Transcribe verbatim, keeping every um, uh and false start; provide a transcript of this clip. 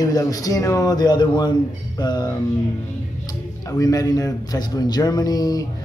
David Agustino, the other one, um, we met in a festival in Germany.